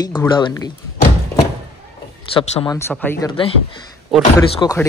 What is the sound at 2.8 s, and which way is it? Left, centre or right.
Speech, centre.